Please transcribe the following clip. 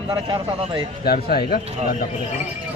4-7 आहे. 4-6 आहे का? दात दाखवतो.